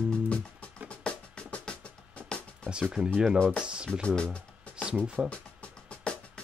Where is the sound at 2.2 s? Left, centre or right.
Left.